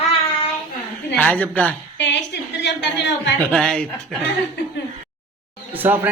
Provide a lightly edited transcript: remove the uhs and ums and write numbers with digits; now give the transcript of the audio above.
Hi చెప్కా. Taste ఇద్దరు చెప్తారు. Right. So.